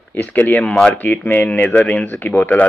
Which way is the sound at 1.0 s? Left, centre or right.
Left.